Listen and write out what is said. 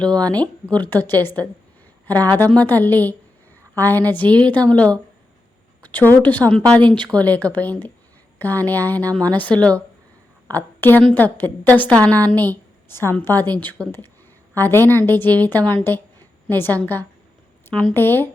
అని గుర్తొచ్చేస్తుంది. రాధమ్మ తల్లి ఆయన జీవితంలో చోటు సంపాదించుకోలేకపోయింది. కానీ ఆయన మనసులో అత్యంత పెద్ద స్థానాన్ని సంపాదించుకుంది. అదేనండి జీవితం అంటే నిజంగా. అంటే.